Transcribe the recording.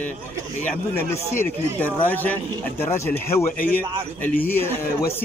يعملوا لنا مسالك للدراجه، الدراجة الهوائية اللي هي وسيلة.